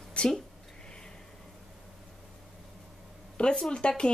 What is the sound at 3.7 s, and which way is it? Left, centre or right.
Speech, left.